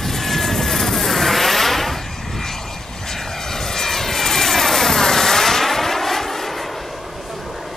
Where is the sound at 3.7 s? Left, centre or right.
Centre.